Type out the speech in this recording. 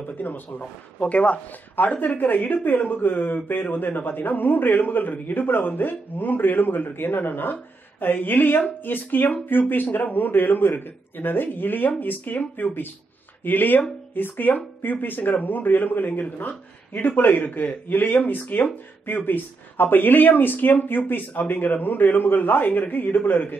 பத்தி நம்ம சொல்றோம். ஓகேவா? அடுத்து இருக்கிற இடுப்பு எலும்புக்கு பேர் வந்து என்ன பார்த்தீங்கன்னா 3 எலும்புகள் இருக்கு. இடுப்புல வந்து 3 எலும்புகள் இருக்கு. என்னென்னா இலியம், இஸ்கியம், பியூபிஸ்ங்கிற 3 எலும்பு இருக்கு. என்னது? Ilium, ischium, pubis. Ilium, ischium, பியூபிஸ்ங்கிற 3 எலும்புகள் எங்க இருக்குன்னா இடுப்புல இருக்கு. Ileum, இஸ்கியம், pubis. அப்ப இலியம், இஸ்கியம், பியூபிஸ் அப்படிங்கிற 3 எலும்புகள் தான் எங்க இருக்கு? இடுப்புல இருக்கு.